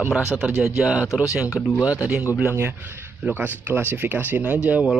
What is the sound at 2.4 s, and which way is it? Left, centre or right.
Speech, right.